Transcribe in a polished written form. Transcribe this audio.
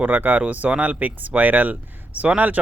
కుర్రకారు Sonal pics viral. Sonal.